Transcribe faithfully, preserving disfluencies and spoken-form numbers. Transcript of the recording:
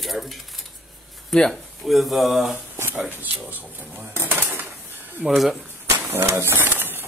Garbage. Yeah. With, uh, I probably can throw this whole thing away. What is it? Uh, it's